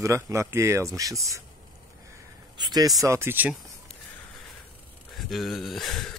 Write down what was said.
Lira nakliye yazmışız. Su tesisatı için.